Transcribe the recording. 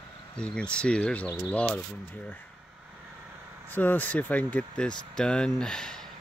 As you can see, there's a lot of them here. So let's see if I can get this done.